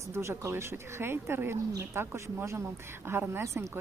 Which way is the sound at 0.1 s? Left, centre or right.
Right.